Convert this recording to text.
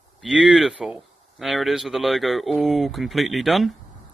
Beautiful. There it is with the logo all completely done.